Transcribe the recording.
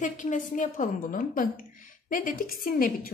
Tepkimesini yapalım bunun. Bak ne dedik? Sinle bitiyor.